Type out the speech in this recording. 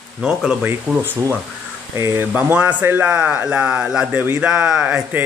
No, que los vehículos suban. Vamos a hacer la debida.